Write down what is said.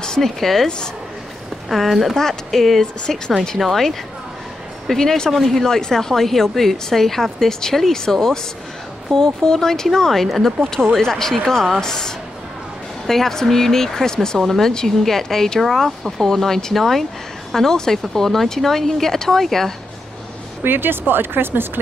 Snickers, and that is $6.99. If you know someone who likes their high heel boots, they have this chilli sauce for $4.99, and the bottle is actually glass. They have some unique Christmas ornaments. You can get a giraffe for $4.99, and also for $4.99 you can get a tiger. We have just spotted Christmas